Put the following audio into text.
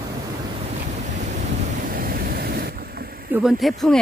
요번 태풍에.